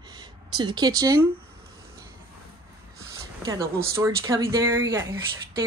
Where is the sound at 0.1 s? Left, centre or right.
Centre.